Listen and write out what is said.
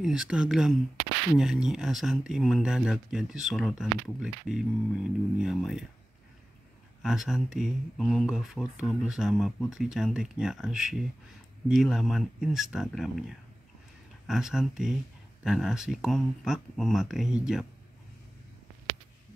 Instagram penyanyi Ashanty mendadak jadi sorotan publik di dunia maya. Ashanty mengunggah foto bersama putri cantiknya Arsy di laman Instagramnya. Ashanty dan Arsy kompak memakai hijab.